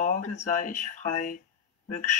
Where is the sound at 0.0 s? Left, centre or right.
Left.